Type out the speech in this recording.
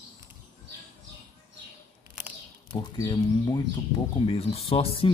Porque é muito pouco mesmo. Só se